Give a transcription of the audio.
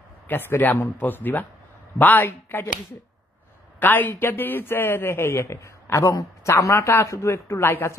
Cash করে এমন post দিবা ভাই, কাইটা দিছে, কাইটা দিয়েছে রে, এবং চামড়াটা শুধু একটু লাইক আছে।